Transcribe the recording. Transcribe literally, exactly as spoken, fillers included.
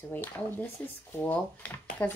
Wait, oh, this is cool because